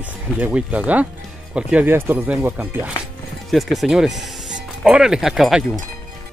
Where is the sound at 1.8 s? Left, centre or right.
Right.